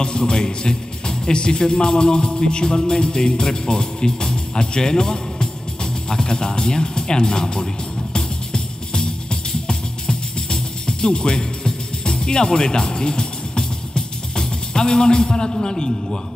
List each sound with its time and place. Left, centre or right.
0.0 s speech: left
8.1 s music: left